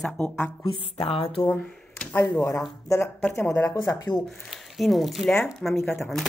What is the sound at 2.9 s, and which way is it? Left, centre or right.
Speech, left.